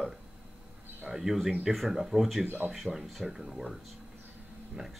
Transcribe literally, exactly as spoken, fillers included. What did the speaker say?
uh, using different approaches of showing certain words. Next.